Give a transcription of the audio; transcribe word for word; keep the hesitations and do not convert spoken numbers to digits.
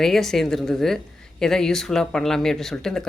நிறைய சேர்ந்துருந்தது. எதாவது யூஸ்ஃபுல்லாக பண்ணலாமே அப்படின்னு சொல்லிட்டு இந்த.